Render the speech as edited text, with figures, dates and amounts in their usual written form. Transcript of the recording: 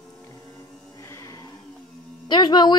There's my wheel.